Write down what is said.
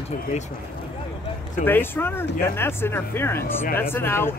To the base runner. The base runner? Yeah. Then that's interference. Yeah, that's an out.